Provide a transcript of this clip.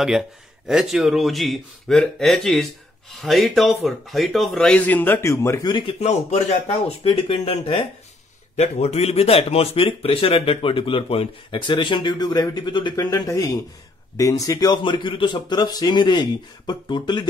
गया H rho g, where h is height of rise in the tube. Mercury कितना ऊपर जाता है उस पर डिपेंडेंट है that what will be the atmospheric pressure at that particular point. Acceleration due to gravity पे तो डिपेंडेंट है ही, density of mercury तो सब तरफ सेम ही रहेगी, पर टोटली।